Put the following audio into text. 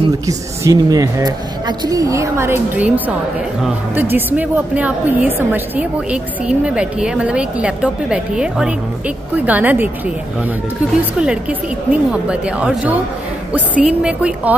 किस सीन में है? एक्चुअली ये हमारा एक ड्रीम सॉन्ग है। हाँ। तो जिसमें वो अपने आप को ये समझती है, वो एक सीन में बैठी है, मतलब एक लैपटॉप पे बैठी है और एक कोई गाना देख रही है। गाना देख तो क्योंकि उसको लड़के से इतनी मोहब्बत है और जो उस सीन में कोई और।